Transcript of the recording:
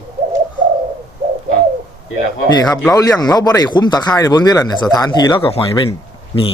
นี่แหละ นี่ครับ เราเลี้ยง เราบ่ได้คุมตาข่ายเนี่ย เบิ่งเด้อล่ะเนี่ย สถานที่เราก็ห้อยไว้นี่